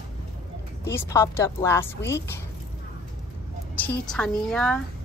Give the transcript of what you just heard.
These popped up last week. Titania.